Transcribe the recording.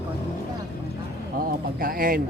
Oo, pagkain.